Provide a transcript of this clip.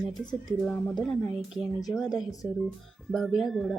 ನಟಿಸುತ್ತಿರುವ ಮೊದಲ ನಾಯಕಿಯ ನಿಜವಾದ ಹೆಸರು ಭವ್ಯಾ ಗೌಡ.